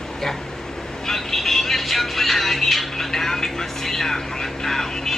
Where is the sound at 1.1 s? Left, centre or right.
Centre.